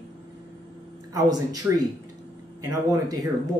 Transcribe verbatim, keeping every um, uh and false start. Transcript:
I was intrigued and I wanted to hear more.